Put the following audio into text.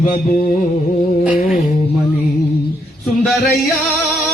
బోమని సుందరయ్యా.